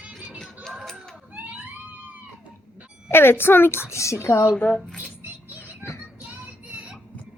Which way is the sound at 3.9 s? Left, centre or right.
Left.